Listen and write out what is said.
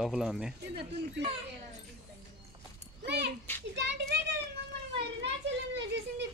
లోపల ఉంది. ఇట్లాంటిదే కదా మనం అరుణాచలంలో చేసింది.